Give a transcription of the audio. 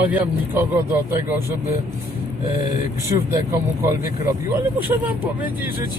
Namawiam nikogo do tego, żeby krzywdę komukolwiek robił, ale muszę wam powiedzieć, że ci